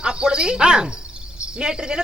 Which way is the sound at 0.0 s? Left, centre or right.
Right.